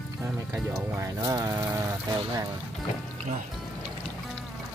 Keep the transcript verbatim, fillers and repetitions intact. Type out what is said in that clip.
Đó, mấy cá vỗ ngoài nó theo nó ăn. Rồi.